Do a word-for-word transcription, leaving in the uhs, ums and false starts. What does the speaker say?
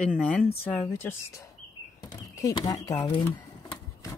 In then, so we just keep that going.